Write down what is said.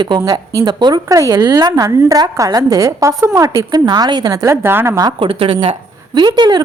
இந்த பொருட்களை எல்லாம் நன்றாக கலந்து பசுமாட்டிற்கு நாளைய தினத்துல தானமாக கொடுத்துடுங்க. வீட்டில்.